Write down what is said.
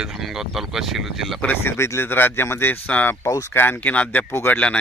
धामणगाव, तालुका सेलू, जिल्हा. परिस्थिती बघितली तर राज्यामध्ये पाऊस काय आणखीन अद्याप उघडला नाही.